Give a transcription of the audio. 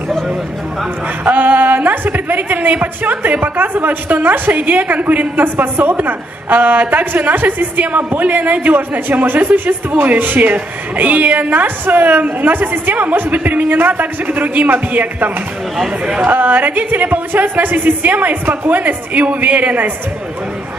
Наши предварительные подсчеты показывают, что наша идея конкурентоспособна, также наша система более надежна, чем уже существующие. И наша система может быть применена также к другим объектам. Родители получают с нашей системой спокойность и уверенность.